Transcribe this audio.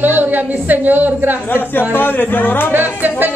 Gloria, mi Señor. Gracias, Gracias, Padre, te adoramos. Gracias, Señor.